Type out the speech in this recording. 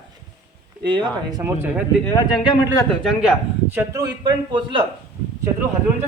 हे बघा, हे समोरच्या याला जंग्या म्हटलं जातं. जंग्या. शत्रू इथपर्यंत पोहोचलं, शत्रू हजारोंच्या.